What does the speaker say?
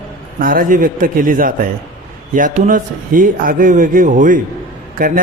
नाराजी व्यक्त केली जात आहे. यातूनच ही आगळीवेगळी होळी करण्यात.